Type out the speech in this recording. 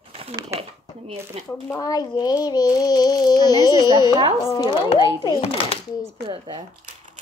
Okay, let me open it. For my lady. And this is the house for your little lady, isn't it? Let's put it there.